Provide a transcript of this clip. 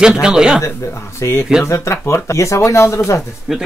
Siento que ando allá. Sí, es que no se transporta. ¿Y esa boina dónde la usaste? Yo te